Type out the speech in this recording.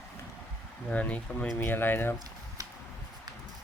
หน้านี้ก็ไม่มีอะไรนะครับ